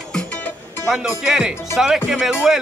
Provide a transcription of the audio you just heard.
Cuando quiere, sabes que me duele.